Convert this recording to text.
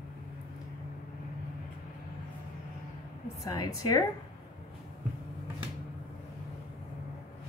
The sides here.